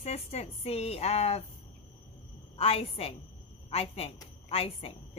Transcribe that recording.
Consistency of icing, I think. Icing.